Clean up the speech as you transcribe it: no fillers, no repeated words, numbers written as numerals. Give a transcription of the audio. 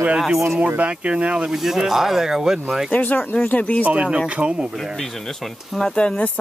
We gotta do one more back here now that we did this? I think I would, Mike. There's no bees down there. There's no comb over there. There's bees in this one. Not in this.